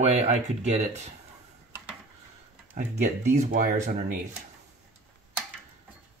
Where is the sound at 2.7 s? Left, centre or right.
Right.